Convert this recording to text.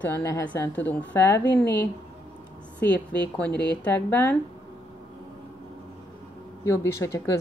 Nehezen tudunk felvinni, szép vékony rétegben. Jobb is, hogyha